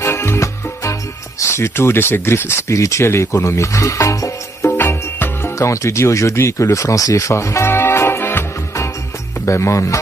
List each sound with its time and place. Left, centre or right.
0.0 s music: left
1.4 s speech: left
2.7 s speech: left
4.6 s music: left
5.6 s speech: left
7.6 s music: left
9.5 s speech: left